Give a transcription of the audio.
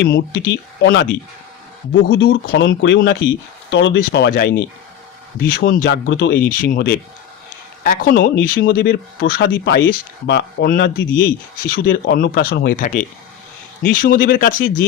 এই মূর্তিটি অনাদি, বহুদূর খনন করেও নাকি তলদেশ পাওয়া যায়নি। ভীষণ জাগ্রত এই নৃসিংহদেব। এখনও নৃসিংহদেবের প্রসাদী পায়েস বা অন্নাদি দিয়েই শিশুদের অন্নপ্রাশন হয়ে থাকে। নৃসিংহদেবের কাছে যে